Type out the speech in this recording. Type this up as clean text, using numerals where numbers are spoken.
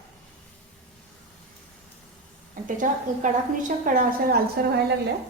आणि त्याच्या कडाकणीच्या कडा अशा लालसर व्हायला लागल्या.